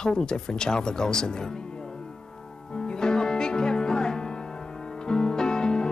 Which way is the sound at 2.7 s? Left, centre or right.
Centre.